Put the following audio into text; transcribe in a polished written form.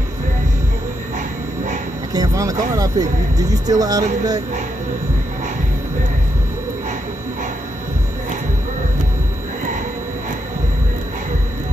I can't find the card I picked. Did you steal it out of the deck?